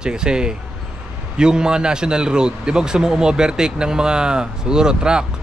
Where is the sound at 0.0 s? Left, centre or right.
Centre.